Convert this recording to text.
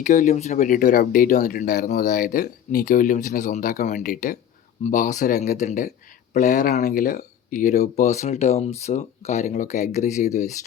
നിക്കോ വില്യംസിനെ പറ്റിയിട്ട് ഒരു അപ്ഡേറ്റ് വന്നിട്ടുണ്ടായിരുന്നു. അതായത് നിക്കോ വില്യംസിനെ സ്വന്തമാക്കാൻ വേണ്ടിയിട്ട് ബാസ രംഗത്തുണ്ട്. പ്ലെയർ ആണെങ്കിൽ ഈ ഒരു പേഴ്സണൽ ടേംസ് കാര്യങ്ങളൊക്കെ അഗ്രി ചെയ്ത് വെച്ചിട്ടുണ്ട്.